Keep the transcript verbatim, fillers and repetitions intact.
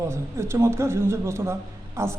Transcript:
আছে। এই চমৎকার সৃজনশীল প্রশ্নটা আজ।